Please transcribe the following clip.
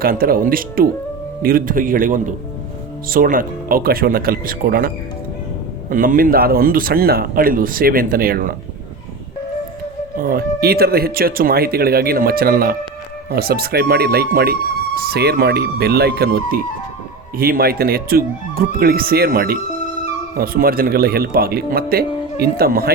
ಮುಖಾಂತರ ಒಂದಿಷ್ಟು ನಿರುದ್ಯೋಗಿಗಳಿಗೆ ಒಂದು ಸುವರ್ಣ ಅವಕಾಶವನ್ನು ಕಲ್ಪಿಸಿಕೊಡೋಣ. ನಮ್ಮಿಂದ ಆದ ಒಂದು ಸಣ್ಣ ಅಳಿಲು ಸೇವೆ ಅಂತಲೇ ಹೇಳೋಣ. ಈ ಥರದ ಹೆಚ್ಚು ಹೆಚ್ಚು ಮಾಹಿತಿಗಳಿಗಾಗಿ ನಮ್ಮ ಚಾನಲ್ನ ಸಬ್ಸ್ಕ್ರೈಬ್ ಮಾಡಿ, ಲೈಕ್ ಮಾಡಿ, ಶೇರ್ ಮಾಡಿ, ಬೆಲ್ ಐಕನ್ ಒತ್ತಿ. ಈ ಮಾಹಿತಿಯನ್ನು ಹೆಚ್ಚು ಗ್ರೂಪ್ಗಳಿಗೆ ಶೇರ್ ಮಾಡಿ, ಸುಮಾರು ಜನರಿಗೆಲ್ಲ ಹೆಲ್ಪ್ ಆಗಲಿ. ಮತ್ತು ಇಂಥ ಮಾಹಿತಿ.